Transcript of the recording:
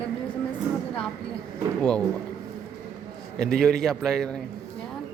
WSMS എന്ന് പറഞ്ഞൊരു ആപ്പിൽ. ഉവ്വ ഉവ്വ. എന്ത് ജോലിക്കാണ് അപ്ലൈ ചെയ്തത്? ഞാൻ.